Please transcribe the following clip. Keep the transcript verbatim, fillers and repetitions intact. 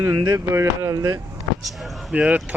Önünde böyle herhalde bir ara.